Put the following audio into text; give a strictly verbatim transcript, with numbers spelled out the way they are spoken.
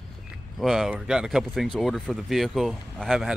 Well, we've gotten a couple things ordered for the vehicle. I haven't had